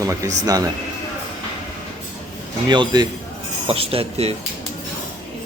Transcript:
Są jakieś znane miody, pasztety.